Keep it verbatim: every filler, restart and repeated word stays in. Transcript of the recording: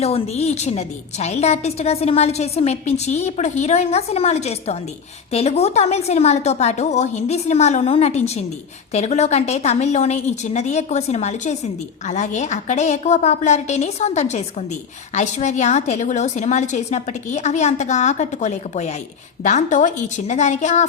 ఉంది ఈ చిన్నది. చైల్డ్ ఆర్టిస్ట్ గా సినిమాలు చేసి మెప్పించి ఇప్పుడు హీరోయిన్ గా సినిమాలు చేస్తోంది. తెలుగు, తమిళ సినిమాలతో పాటు ఓ హిందీ సినిమాలోనూ నటించింది. తెలుగులో కంటే తమిళ్లోనే ఈ చిన్నది ఎక్కువ సినిమాలు చేసింది. అలాగే అక్కడే ఎక్కువ పాపులారిటీని సొంతం చేసుకుంది. ఐశ్వర్య తెలుగులో సినిమాలు చేసినప్పటికీ అవి అంతగా ఆకట్టుకోలేకపోయాయి. దాంతో ఈ చిన్నదానికి ఆ.